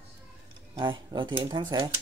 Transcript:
Đây, rồi thì em Thắng sẽ.